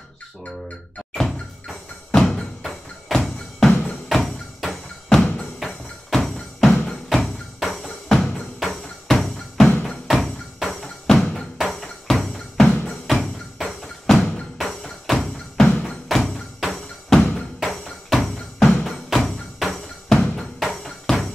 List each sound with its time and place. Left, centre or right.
2.1 s music: centre
5.2 s music: centre
5.6 s music: centre